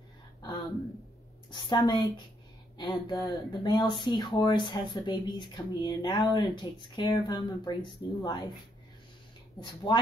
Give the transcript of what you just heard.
stomach, and the male seahorse has the babies coming in and out and takes care of them and brings new life. It's